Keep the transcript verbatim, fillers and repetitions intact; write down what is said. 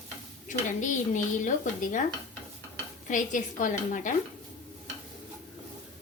చూడండి, ఈ నెయ్యిలో కొద్దిగా ఫ్రై చేసుకోవాలన్నమాట.